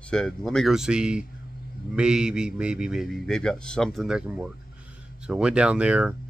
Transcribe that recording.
Said, let me go see, maybe they've got something that can work. So I went down there.